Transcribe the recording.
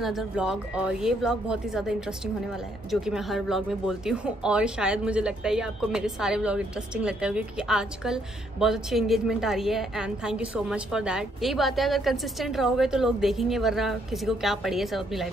Another vlog. और ये vlog बहुत ही ज़्यादा इंटरेस्टिंग होने वाला है, जो कि मैं हर व्लॉग में बोलती हूँ और शायद मुझे लगता है ये आपको मेरे सारे व्लॉग इंटरेस्टिंग लगते होंगे क्योंकि आजकल बहुत अच्छी एंगेजमेंट आ रही है and thank you so much for that. यही बात है, अगर कंसिस्टेंट रहोगे तो लोग देखेंगे, वरना किसी को क्या पड़ी है, सब अपनी लाइफ।